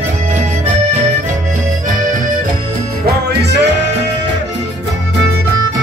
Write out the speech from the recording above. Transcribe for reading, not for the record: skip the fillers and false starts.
Como dice.